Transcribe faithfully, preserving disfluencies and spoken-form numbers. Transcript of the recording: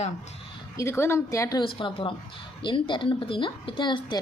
இதுக்கு வந்து நம்ம தேற்றம் யூஸ் பண்ண போகிறோம். எந்த தேற்றம்னு பார்த்தீங்கன்னா பித்தாகரஸ்.